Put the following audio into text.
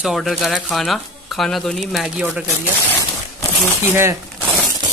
Order करा है खाना, खाना तो नहीं मैगी ऑर्डर करी है, जो कि है।